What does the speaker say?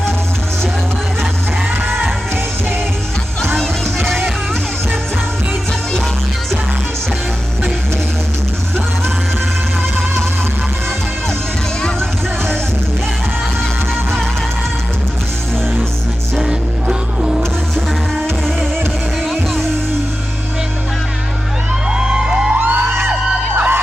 เชื่อว่ารักแท้ไม่จริงแต่วันไหน จะทำให้ทั้งหัวใจฉันไม่เปลี่ยนไป เพราะเธอเท่านั้น มหัศจรรย์ของหัวใจ